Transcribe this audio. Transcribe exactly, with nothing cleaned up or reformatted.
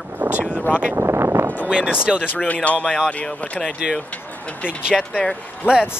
To the rocket. The wind is still just ruining all my audio, what can I do? A big jet there. Let's